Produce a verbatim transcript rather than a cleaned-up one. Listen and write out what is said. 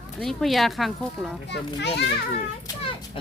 อันนี้พญาคางคกเหรอ คนมีเงินเลยคือ